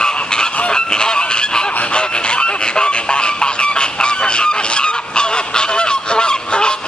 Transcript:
(no speech)